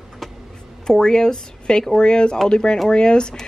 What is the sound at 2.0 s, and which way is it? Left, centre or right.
Speech, left.